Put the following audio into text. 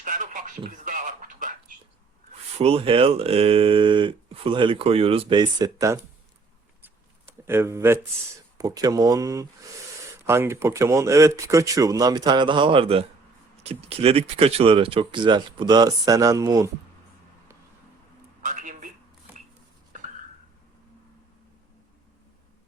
Tane ufak sürpriz daha var kutuda. Full Hell'i koyuyoruz base setten. Evet. Pokemon. Hangi Pokemon? Evet, Pikachu. Bundan bir tane daha vardı. İkiledik Pikachu'ları. Çok güzel. Bu da Sun and Moon. Bakayım bir.